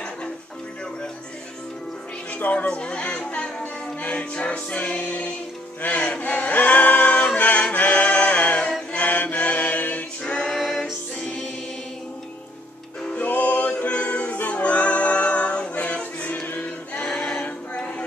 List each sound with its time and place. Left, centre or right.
2.3 s speech: left
2.6 s music: left
5.8 s male singing: left
7.3 s music: left
8.9 s mantra: left
10.2 s singing: centre
10.5 s music: centre
13.0 s music: left
16.4 s choir: left
17.0 s choir: centre